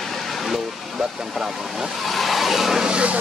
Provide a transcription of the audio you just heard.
លោតបិទចាំប្រាប់ណា។